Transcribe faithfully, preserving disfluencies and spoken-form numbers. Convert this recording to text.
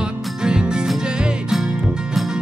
Brings the day.